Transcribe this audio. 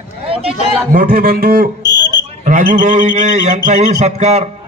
मोठे बंधू राजूभाऊ इंगळे यांचाही सत्कार.